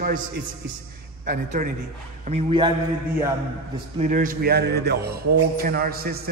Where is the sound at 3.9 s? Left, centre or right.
Right.